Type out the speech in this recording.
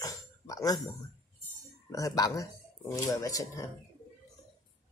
Bẩn á mọi người, nó hơi bẩn á, mọi người về vệ sinh ha.